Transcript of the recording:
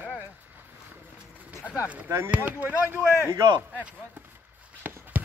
Attendi. No in due, no in due! Nico. Ecco.